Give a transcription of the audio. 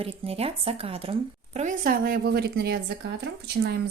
Виворітний ряд за кадром. Пров'язала я виворітний ряд за кадром, починаємо.